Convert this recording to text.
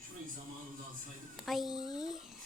Ay.